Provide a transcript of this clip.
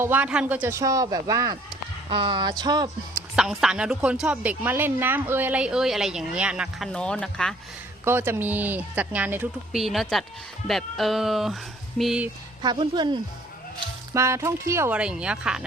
ราะว่าท่านก็จะชอบแบบว่า ชอบสังสรรค์นะทุกคนชอบเด็กมาเล่นน้ำเอยอะไรเอยอะไรอย่างเงี้ยนะคะเนาะนะคะ ก็จะมีจัดงานในทุกๆ ปีเนาะจัดแบบ มีพาเพื่อนๆ มาท่องเที่ยวอะไรอย่างเงี้ยค่ะ